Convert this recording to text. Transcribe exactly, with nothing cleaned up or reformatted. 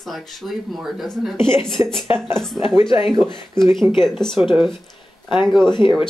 Like Slievemore, doesn't it? Yes, it does. Now, which angle? Because we can get the sort of angle here, which